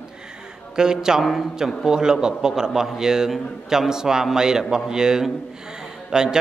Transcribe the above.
គឺចំចំពោះលោកឪពុករបស់យើង ចំស្វាមីរបស់យើង។ ដល់អញ្ចឹង។